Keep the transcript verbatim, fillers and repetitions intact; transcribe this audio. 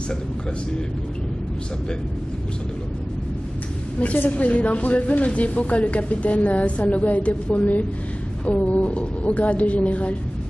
Sa démocratie, pour, pour sa paix et pour son développement. Monsieur le Président, pouvez-vous nous dire pourquoi le capitaine Sanogo a été promu au, au grade de général?